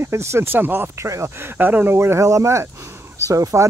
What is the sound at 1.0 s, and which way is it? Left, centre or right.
Speech, right.